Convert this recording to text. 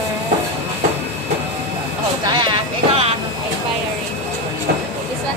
豪仔啊，幾多啊？ I buy already. This one.